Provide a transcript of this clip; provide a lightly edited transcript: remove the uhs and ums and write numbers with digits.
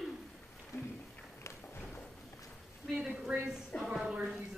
May the grace of our Lord Jesus